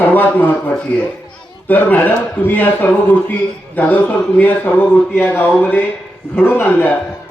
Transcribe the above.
सर्वात महत्वाची आहे. तर मॅडम, तुम्ही या सर्व गोष्टी, जाधव सर, तुम्ही या सर्व गोष्टी या गावामध्ये घडवून आणल्या.